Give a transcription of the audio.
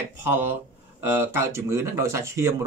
ផលកើតជំងឺហ្នឹងដោយសារឈាម។